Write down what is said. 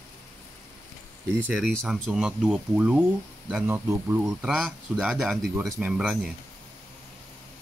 Jadi seri Samsung Note 20 dan Note 20 Ultra sudah ada anti gores membrannya.